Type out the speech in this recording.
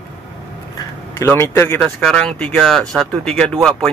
Kilometer kita sekarang 132.